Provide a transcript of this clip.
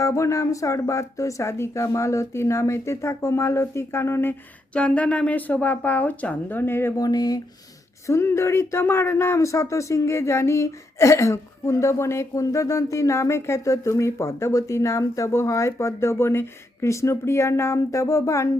তব নাম সর্বাত্ম সাধিকা মালতী নামেতে থাকো মালতী কাননে, চন্দা নামে শোভা পাও চন্দনের বনে। সুন্দরী তোমার নাম শতসিংহে জানি, কুন্দবনে কুন্দদন্তী নামে খ্যাত তুমি, পদ্মাবতী নাম তব হয় পদ্মবনে, কৃষ্ণপ্রিয়া নাম তব।